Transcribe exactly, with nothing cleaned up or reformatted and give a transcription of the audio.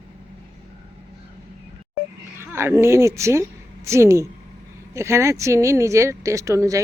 আর নিয়ে নিচ্ছি চিনি। এখানে চিনি নিজের টেস্ট অনুযায়ী।